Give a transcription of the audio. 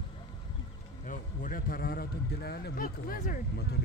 ያው ወደ ተራራው ጥግ ላይ ያለ ሙቅ ውሃ Lizard. 100።